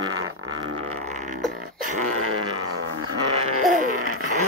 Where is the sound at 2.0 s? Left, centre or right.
Right.